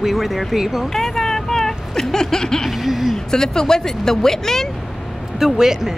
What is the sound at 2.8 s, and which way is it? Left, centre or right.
Speech, centre.